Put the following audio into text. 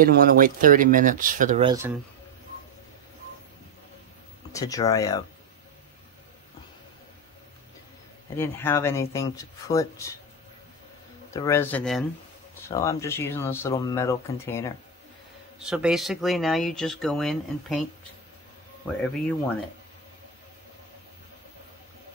Didn't want to wait 30 minutes for the resin to dry out. I didn't have anything to put the resin in, so I'm just using this little metal container. So basically now you just go in and paint wherever you want it.